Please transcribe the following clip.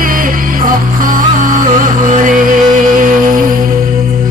অক্ষরে।